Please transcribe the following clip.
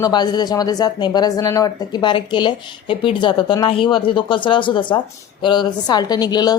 बाजरी त्याच्यामध्ये जात नाही. बऱ्याच जणांना वाटतं की बारीक केलं हे पीठ जातं, तर नाही, वरती तो कचरा असतो त्याचा, तर त्याचं साल्टं निघलेलं.